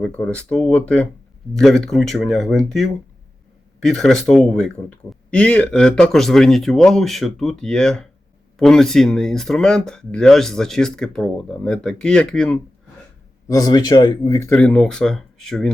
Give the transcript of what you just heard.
Використовувати для відкручування гвинтів під хрестову викрутку. І також зверніть увагу, що тут є повноцінний інструмент для зачистки провода. Не такий, як він зазвичай у Victorinox, що він